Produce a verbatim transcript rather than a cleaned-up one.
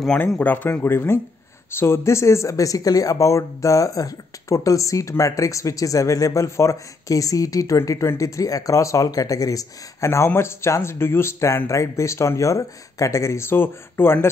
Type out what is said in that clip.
Morning, good afternoon, good evening. So this is basically about the uh, total seat matrix which is available for K C E T twenty twenty-three across all categories, and how much chance do you stand, right, based on your category. So to understand